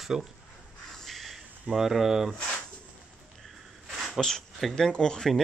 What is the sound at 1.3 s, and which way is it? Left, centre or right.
Speech, centre.